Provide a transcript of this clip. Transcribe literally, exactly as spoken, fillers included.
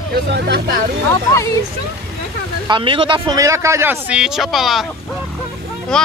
Eu sou uma tartaruga. Olha isso. Amigo da família Cajacite, olha pra lá. Uma